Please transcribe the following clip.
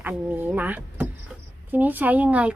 อันนี้นะ ทีนี้ใช้ยังไง